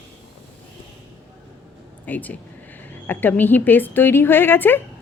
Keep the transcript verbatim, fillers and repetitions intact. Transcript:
এই যে একটা মিহি পেস্ট তৈরি হয়ে গেছে।